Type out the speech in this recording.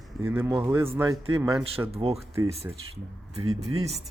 І не могли знайти менше 2000. 2200.